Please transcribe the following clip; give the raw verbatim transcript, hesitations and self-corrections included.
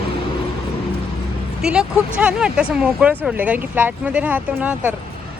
तिला खूप छान वाटतं असं मोकळं सोडले, कारण की फ्लॅटमध्ये राहतो ना तर.